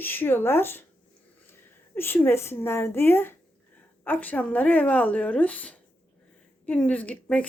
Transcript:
Üşüyorlar. Üşümesinler diye akşamları eve alıyoruz. Gündüz gitmek